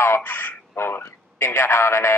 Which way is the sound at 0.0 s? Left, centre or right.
Left.